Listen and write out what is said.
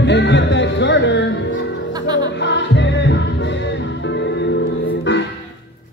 And get that garter.